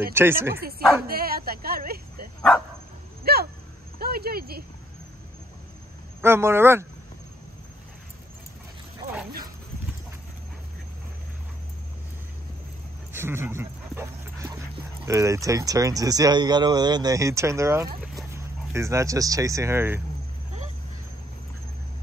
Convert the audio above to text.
Chase me. Posición de atacar, ¿viste? Go! Go, Georgie. Run, Mona, run. Oh, no. They take turns. You see how you got over there and then he turned around? He's not just chasing her.